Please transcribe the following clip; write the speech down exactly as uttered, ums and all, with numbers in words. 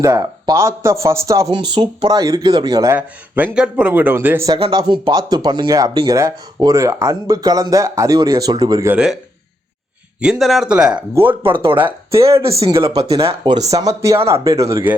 இந்த பார்த்த ஃபர்ஸ்ட் ஹாஃபும் சூப்பராக இருக்குது அப்படிங்கிறத வெங்கட் பிரபு கிட்ட வந்து செகண்ட் ஹாஃபும் பார்த்து பண்ணுங்க அப்படிங்கிற ஒரு அன்பு கலந்த அறிவுரையை சொல்லிட்டு போயிருக்காரு. இந்த நேரத்தில் கோட் படத்தோட தேர்டு சிங்கிளை பற்றின ஒரு சமத்தியான அப்டேட் வந்திருக்கு.